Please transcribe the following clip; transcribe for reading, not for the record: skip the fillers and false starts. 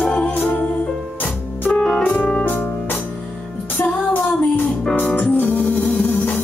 ざわめく。